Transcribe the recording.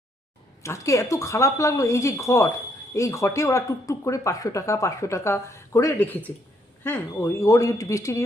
আজকে এত খারাপ লাগলো, এই যে ঘর, এই ঘটে ওরা টুকটুক করে 500 টাকা 500 টাকা করে রেখেছে। হ্যাঁ, ওর বৃষ্টির।